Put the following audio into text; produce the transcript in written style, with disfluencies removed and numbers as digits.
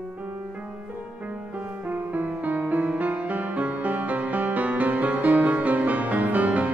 (no speech)